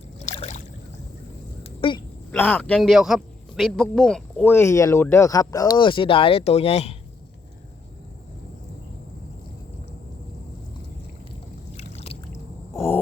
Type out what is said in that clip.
เอ้ยลากอย่างเดียวครับ ติดผักบุ้งโอ้ยเฮียหลุดเด้อครับเออเสียดายได้ตัวใหญ่ โอ้